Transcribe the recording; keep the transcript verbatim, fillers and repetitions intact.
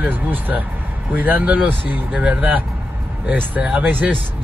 Les gusta, cuidándolos y de verdad, este, a veces.